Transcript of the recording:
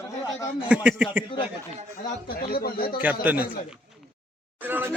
Captain आहे.